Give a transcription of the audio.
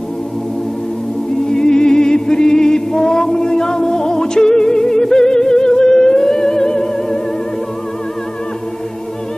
И припомню я ночи.